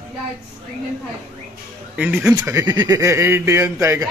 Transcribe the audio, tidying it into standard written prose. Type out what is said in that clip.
Yeah, it's Indian Thai. Indian Thai. Indian Thai.